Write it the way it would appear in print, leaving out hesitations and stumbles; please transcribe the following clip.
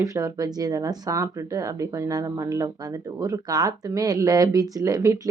Cauliflower bajji இதெல்லாம் சாப்பிட்டுட்டு அப்படியே கொஞ்ச நேரம் மண்ணில் உட்காந்துட்டு, ஒரு காற்றுமே இல்லை பீச்சில். வீட்டில்.